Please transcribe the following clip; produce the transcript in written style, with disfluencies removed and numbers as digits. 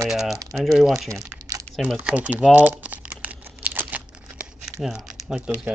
I enjoy watching him. Same with PokeVault. Yeah, I like those guys.